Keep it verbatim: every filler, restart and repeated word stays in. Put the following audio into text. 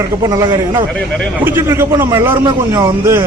இருக்கப்போ நல்ல காரியம். ஏன்னா குடிச்சிட்டு இருக்கப்போ நம்ம எல்லாருமே கொஞ்சம் வந்து.